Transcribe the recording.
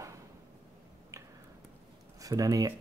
För den är